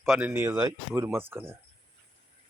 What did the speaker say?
পানি নিয়ে যায় ভুঁইর মাঝখানে।